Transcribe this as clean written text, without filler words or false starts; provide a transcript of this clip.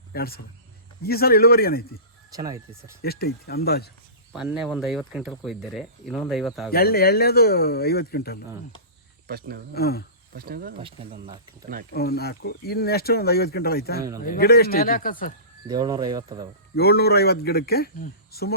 ಎರಡು ಸಲ. ಈ ಸಲ ಇಳುವರಿ ಏನೈತಿ? ಚೆನ್ನಾಗೈತಿ ಸರ್. ಎಷ್ಟೈತಿ ಅಂದಾಜು? ಮೊನ್ನೆ ಒಂದು 50 ಕ್ವಿಂಟಲ್ ಕೊಯ್ದರೆ, ಇನ್ನೊಂದು 50 ಆಗ. ಎಳ್ಳೆದು 50 ಕ್ವಿಂಟಲ್. ಫಸ್ಟ್ನೇದು. ಹಾಂ. ಫಸ್ಟ್ನೇದು. ಫಸ್ಟ್ನೇದು ಒಂದು 4 ಕ್ವಿಂಟಲ್. ನಾಲ್ಕು. ನಾಲ್ಕು. ಇನ್ನು ಎಷ್ಟು, ಒಂದು 50 ಕ್ವಿಂಟಲ್ ಐತಾ? ಗಿಡ ಎಷ್ಟು ಐತಿ? 750 ಅದಾವೆ. 750 ಗಿಡಕ್ಕೆ ಸುಮಾರು.